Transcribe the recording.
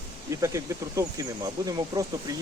І так якби трутовки нема. Будемо просто приїхати.